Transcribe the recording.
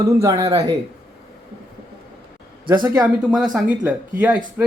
मधून जाणार आहे. जसं की आम्ही तुम्हाला सांगितलं की या एक्सप्रेस.